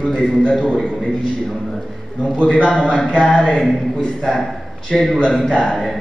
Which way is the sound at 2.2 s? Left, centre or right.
Left.